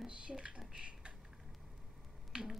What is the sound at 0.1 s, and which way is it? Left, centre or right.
Speech, right.